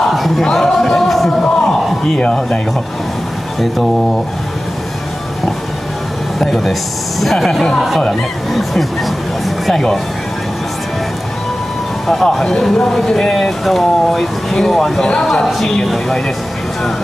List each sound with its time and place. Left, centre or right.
0.0 s a sound: centre
2.2 s speech: centre
6.4 s speech: centre
9.7 s speech: centre
12.1 s speech: centre